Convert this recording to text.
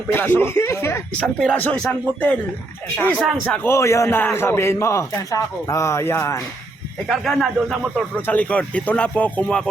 Piraso. Isang piraso, isang butel. Isang sako, yun ang sabihin mo. Isang sako. Ah, yan. Ikarga na doon sa motor doon sa likod. Ito na po, kumuha ko.